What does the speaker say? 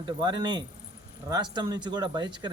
వారిని రాష్ట్రం నుంచి కూడా.